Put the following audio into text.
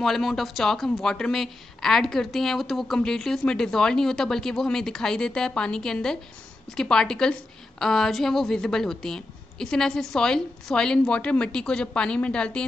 Small amount of chalk हम water में add करते हैं वो कम्प्लीटली उसमें डिज़ोल्व नहीं होता, बल्कि वो हमें दिखाई देता है पानी के अंदर, उसके पार्टिकल्स जो हैं वो विजिबल होते हैं। इसी तरह से soil in water, मिट्टी को जब पानी में डालते हैं।